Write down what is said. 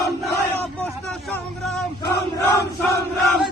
আপোষ না সংগ্রাম, সংগ্রাম, সংগ্রাম।